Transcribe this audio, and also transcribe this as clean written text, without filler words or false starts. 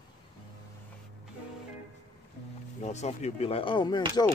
You know, some people be like, oh man, Joe,